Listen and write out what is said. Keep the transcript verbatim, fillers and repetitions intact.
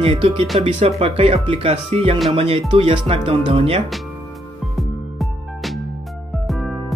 Itu kita bisa pakai aplikasi yang namanya itu Yasnac teman-teman ya.